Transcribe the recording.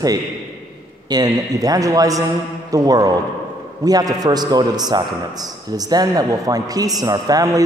In evangelizing the world, we have to first go to the sacraments. It is then that we'll find peace in our families.